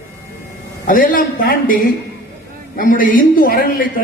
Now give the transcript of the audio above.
அதையெல்லாம் தாண்டி நம்முடைய இந்து அறநிலைத்துறை.